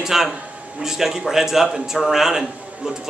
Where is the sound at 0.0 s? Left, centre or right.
Centre.